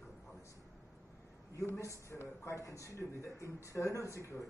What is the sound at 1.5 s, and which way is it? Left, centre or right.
Speech, left.